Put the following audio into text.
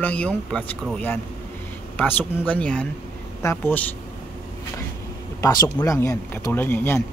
Lang yung flat screw yan. Pasok mo ganyan, tapos pasok mo lang yan, katulad niyan yan.